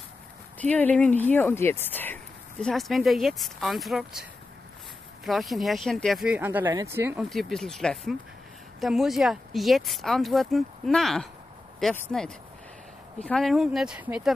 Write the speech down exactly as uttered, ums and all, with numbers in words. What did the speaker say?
Tiere leben im Hier und Jetzt. Das heißt, wenn der jetzt anfragt, Frauchen, Herrchen, darf ich an der Leine ziehen und die ein bisschen schleifen, dann muss ich ja jetzt antworten, na, darfst nicht. Ich kann den Hund nicht Meter